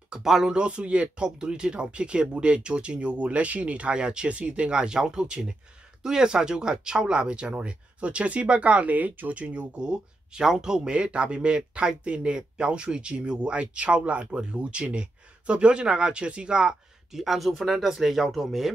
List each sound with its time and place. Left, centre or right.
0.1 s speech: centre
0.5 s speech: right
17.1 s speech: centre